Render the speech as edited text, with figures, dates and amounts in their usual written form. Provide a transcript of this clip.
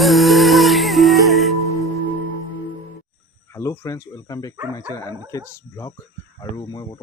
Hello friends, welcome back to my channel Aniket's Vlog. আৰু মই বৰ্তমান।